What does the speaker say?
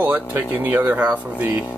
It, taking the other half of the